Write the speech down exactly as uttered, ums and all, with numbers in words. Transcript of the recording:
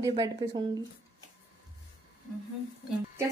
Bed पे सोऊंगी।